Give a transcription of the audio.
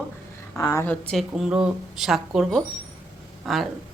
আর হচ্ছে কুমড়ো শাক করব। আর।